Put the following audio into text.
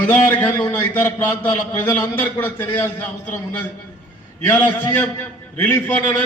గోదావరిఖనిలో ఉన్న ఇతర ప్రాంతాల ప్రజలందరూ కూడా తెలియాల్సిన అవసరం ఉన్నది. ఇవాళ CM relief fund.